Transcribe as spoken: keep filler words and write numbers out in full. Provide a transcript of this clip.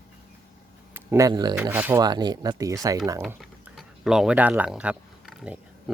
แน่นเลยนะครับ เพราะว่านี่นาตีใส่หนัง รองไว้ด้านหลังครับนี่